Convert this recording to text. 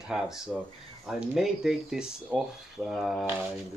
Have. So I may take this off in the